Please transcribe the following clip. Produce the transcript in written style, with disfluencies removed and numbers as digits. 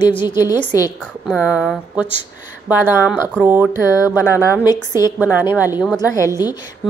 देव जी के लिए सेक, कुछ बादाम, अखरोट, बनाना मिक्स सेक बनाने वाली हूँ, मतलब हेल्दी।